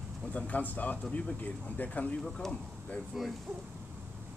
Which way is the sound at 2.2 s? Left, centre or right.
Centre.